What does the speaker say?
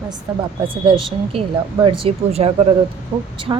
मस्त बाप्पाचं दर्शन केलं, भटजी पूजा करत होते. खूप छान.